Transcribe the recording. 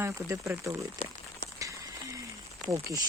Куди притулити. Поки що.